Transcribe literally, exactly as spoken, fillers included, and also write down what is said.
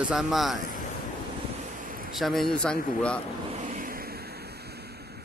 山脉，下面就是山谷了。